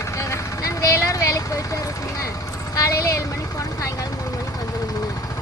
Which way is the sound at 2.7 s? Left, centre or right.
Left.